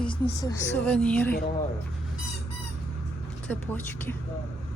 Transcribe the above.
Різні сувеніри. Цепочки.